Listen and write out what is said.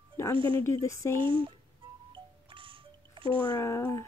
Now I'm gonna do the same for